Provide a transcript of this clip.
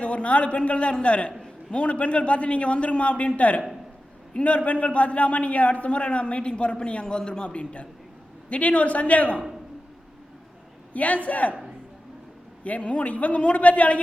ஒரு 4 பெண்கள் தான் இருந்தார். 3 பெண்கள் பார்த்து நீங்கள் வந்துருமா அப்படின்ட்டார். இன்னொரு பெண்கள் பார்த்துட்டு ஆமாம் நீங்கள் அடுத்த முறை நான் மீட்டிங் போகிறப்ப நீங்கள் அங்கே வந்துருமா அப்படின்ட்டார். திடீர்னு ஒரு சந்தேகம், ஏன் சார் ஏன் இவங்க 3 பேர்த்தையும் அழைக்க.